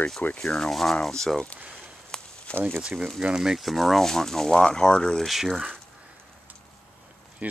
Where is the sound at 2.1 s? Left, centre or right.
Centre.